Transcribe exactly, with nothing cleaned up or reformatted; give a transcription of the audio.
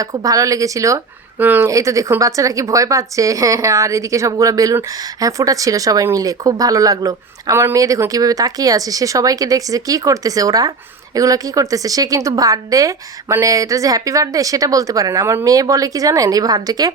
খুব ভালো লেগেছিল। এই তো দেখুন বাচ্চারা কি ভয় পাচ্ছে, আর এদিকে সবগুলো বেলুন হ্যাঁ ফুটাচ্ছিল সবাই মিলে, খুব ভালো লাগলো। আমার মেয়ে দেখুন কীভাবে তাকিয়ে আছে, সে সবাইকে দেখছে যে কী করতেছে ওরা, এগুলো কি করতেছে। সে কিন্তু বার্থডে মানে এটা যে হ্যাপি বার্থডে সেটা বলতে পারে না। আমার মেয়ে বলে কি জানেন, এই বার্থডেকে।